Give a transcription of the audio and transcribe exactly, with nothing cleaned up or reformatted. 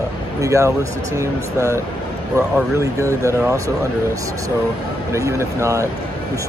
We got a list of teams that are, are really good that are also under us. So, you know, even if not, we should.